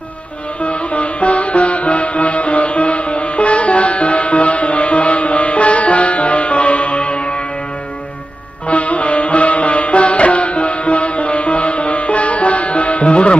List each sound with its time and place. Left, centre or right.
0.6 s music: left
8.6 s music: left